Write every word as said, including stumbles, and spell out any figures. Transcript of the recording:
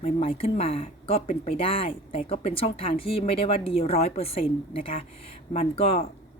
ใหม่ๆขึ้นมาก็เป็นไปได้ แต่ก็เป็นช่องทางที่ไม่ได้ว่าดีร้อยเปอร์เซ็นต์นะคะ มันก็